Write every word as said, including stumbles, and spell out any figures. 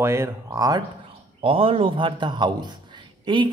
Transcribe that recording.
Were heard all over the house. এই।